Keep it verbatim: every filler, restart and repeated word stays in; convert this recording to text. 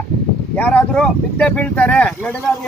ಯಾರಾದರೂ ಬಿದ್ದೇ ಬೀಳ್ತಾರೆ ನಡೆದಾದ್ರೆ.